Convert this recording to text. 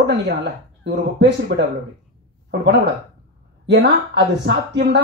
ரோட்டில் நிற்கிறான்ல, இவர் பேசிட்டு போயிட்டாப்புல. அப்படி பண்ணக்கூடாது. ஏன்னா அது சாத்தியம்தான்.